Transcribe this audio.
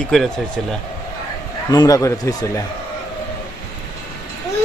কি করে থইছিলে? নোংরা করে থইছিলে।